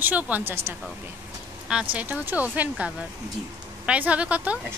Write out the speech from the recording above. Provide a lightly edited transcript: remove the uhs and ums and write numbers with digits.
350 টাকা, ওকে। আচ্ছা, এটা হচ্ছে ওভেন কাভার। জি। প্রাইস হবে কত?